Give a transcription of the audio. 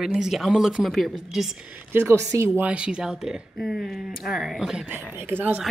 I'm gonna look from up here, but just go see why she's out there. All right. Okay, bet, because I was like, I